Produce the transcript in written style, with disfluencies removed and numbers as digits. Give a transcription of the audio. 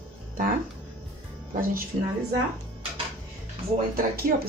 Tá? Pra gente finalizar. Vou entrar aqui, ó,